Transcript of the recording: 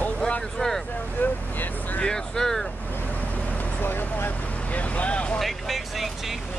Old rock and roll sound good? Yes, sir. Yes, sir. Looks like I'm gonna have to Take the big seat, Chief.